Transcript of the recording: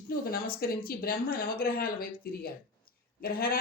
విష్ణువుకు నమస్కరించి బ్రహ్మ నవగ్రహాల వైపు తిరిగాడు.